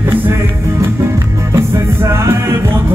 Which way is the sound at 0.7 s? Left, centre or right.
Right.